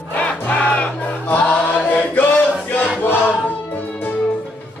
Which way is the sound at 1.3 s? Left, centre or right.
Left.